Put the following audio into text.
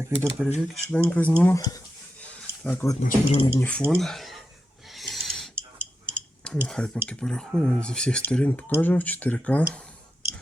Відео перевірки швиденько зніму. Так, от наш природній фон. Ну, хай поки порахую, зі всіх сторін покажу в 4К.